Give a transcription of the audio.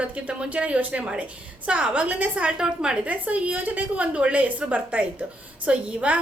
ಅದಕ್ಕಿಂತ ಮುಂಚೆನೇ ಯೋಚನೆ ಮಾಡಿ, ಸೊ ಆವಾಗಲೇ ಸಾರ್ಟ್ ಔಟ್ ಮಾಡಿದರೆ, ಸೊ ಈ ಯೋಜನೆಗೂ ಒಂದು ಒಳ್ಳೆ ಹೆಸರು ಬರ್ತಾ ಇತ್ತು. ಸೊ ಇವಾಗ.